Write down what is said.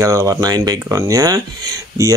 Tinggal warnain backgroundnya. Dia.